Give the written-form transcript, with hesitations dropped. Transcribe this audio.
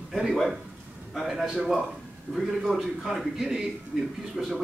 Anyway, and I said, well, if we're going to go to Conakry, Guinea, the Peace Corps said,